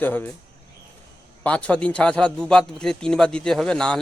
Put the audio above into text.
হবে। 5-6 দিন ছাড়া ছাড়া দুবার থেকে তিনবার দিতে হবে, না হলে।